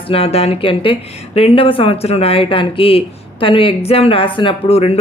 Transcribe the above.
దానికి అంటే రెండవ సంవత్సరం రాయటానికి తను ఎగ్జామ్ రాసినప్పుడు రెండో.